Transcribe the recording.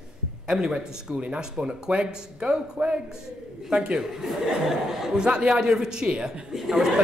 Emily went to school in Ashbourne at Queggs. Go Queggs! Thank you. Was that the idea of a cheer? I was